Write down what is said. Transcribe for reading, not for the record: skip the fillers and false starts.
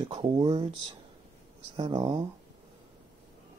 Of chords. Was that all?